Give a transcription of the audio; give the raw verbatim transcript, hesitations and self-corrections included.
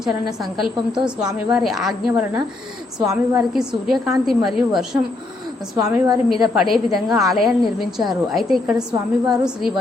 సంకల్పంతో స్వామివారి ఆజ్ఞ వలన స్వామివారికి సూర్యకాంతి మరియు వర్షం స్వామివారి మీద పడే విధంగా ఆలయాన్ని నిర్మించారు. అయితే ఇక్కడ స్వామివారు శ్రీ.